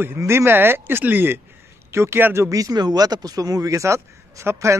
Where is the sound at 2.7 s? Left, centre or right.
Right.